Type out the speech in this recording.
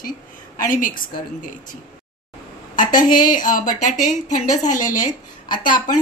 आणि मिक्स करून घ्यायची. आता हे बटाटे थंड झालेले आहेत. आता आपण